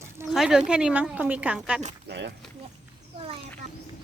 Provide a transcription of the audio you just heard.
เขาให้เดินแค่นี้มั้งเขามีขางกั้น ไหนอะ ตัวอะไรอะปะ